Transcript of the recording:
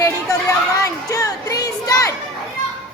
Ready करूया. 1, 2, 3, start.